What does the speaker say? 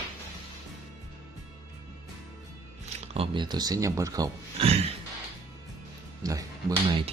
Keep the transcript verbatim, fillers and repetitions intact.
Rồi, bây giờ tôi sẽ nhập mật khẩu. Đây, bước này.